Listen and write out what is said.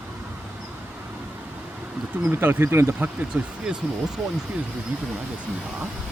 이제 조금 이따가 대들은 이제 밖에서 휴게소로, 수원 휴게소로 이동을 하겠습니다.